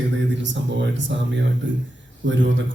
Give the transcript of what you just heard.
ചെയ്ത ഏതെങ്കിലും സംഭവമായിട്ട് സാമ്യമായിട്ട് വരുമോ എന്നൊക്കെ.